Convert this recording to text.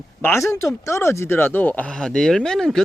맛은 좀 떨어지더라도 내 열매는.